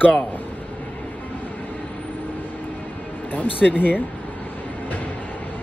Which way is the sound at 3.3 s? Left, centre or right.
Left.